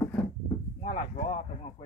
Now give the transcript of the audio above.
Uma lajota, alguma coisa.